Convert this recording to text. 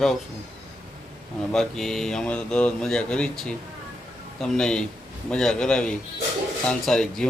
કરાવશું. અને બાકી અમે તો દરરોજ મજા કરી જ છીએ, તમને મજા કરાવી સાંસારિક જીવન.